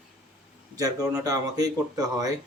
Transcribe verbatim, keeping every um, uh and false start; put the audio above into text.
যার কারণে ওটা আমাকেই করতে হয়।